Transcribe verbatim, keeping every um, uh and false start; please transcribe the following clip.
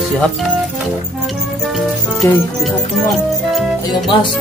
Siap. Oke, lihat semua. Ayo Bas.